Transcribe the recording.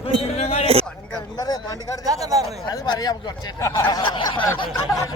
അത് പറയാം നമുക്ക്.